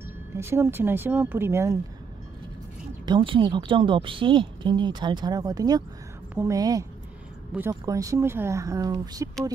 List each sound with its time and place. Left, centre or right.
0.4 s speech: centre
3.1 s a woman's voice: right